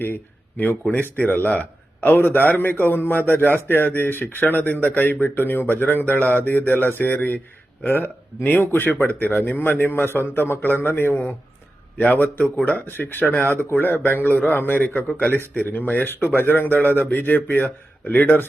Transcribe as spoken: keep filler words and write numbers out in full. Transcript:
ನೀವು ಕುಣಿಸ್ತೀರಲ್ಲ, ಅವರು ಧಾರ್ಮಿಕ ಉನ್ಮಾದ ಜಾಸ್ತಿ ಆದಿ ಶಿಕ್ಷಣದಿಂದ ಕೈ ಬಿಟ್ಟು ನೀವು ಬಜರಂಗ ದಳ ಅದು ಇದೆಲ್ಲ ಸೇರಿ ಆ, ನೀವು ಖುಷಿ ಪಡ್ತೀರಾ. ನಿಮ್ಮ ನಿಮ್ಮ ಸ್ವಂತ ಮಕ್ಕಳನ್ನ ನೀವು ಯಾವತ್ತೂ ಕೂಡ ಶಿಕ್ಷಣ ಆದ ಕೂಡಲೇ ಬೆಂಗಳೂರು, ಅಮೆರಿಕಕ್ಕೂ ಕಲಿಸ್ತೀರಿ. ನಿಮ್ಮ ಎಷ್ಟು ಬಜರಂಗ ದಳದ ಬಿಜೆಪಿಯ ಲೀಡರ್ಸ್.